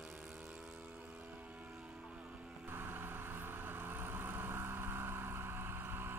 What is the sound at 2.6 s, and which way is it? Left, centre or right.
Vehicle, right.